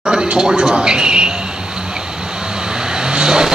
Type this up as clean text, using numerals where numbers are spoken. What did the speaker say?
Early tour drive. So.